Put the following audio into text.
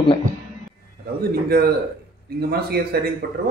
அதாவது ನಿಂಗ ಮನಸ್ಸಿಗೆ ಸರಿ ಪಟ್ಟರು.